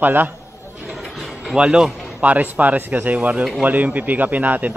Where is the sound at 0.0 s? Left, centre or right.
Right.